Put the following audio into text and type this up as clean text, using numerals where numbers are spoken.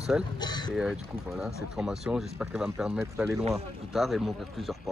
Seul. Et du coup voilà, cette formation, j'espère qu'elle va me permettre d'aller loin plus tard et m'ouvrir plusieurs portes.